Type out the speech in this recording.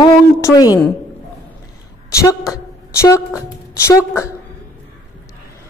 Long train. Chuk, chuk, chuk.